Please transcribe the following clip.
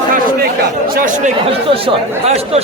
700 টাকা, 700 টাকা, 800, 800।